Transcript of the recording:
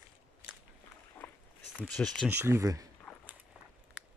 Jestem przeszczęśliwy.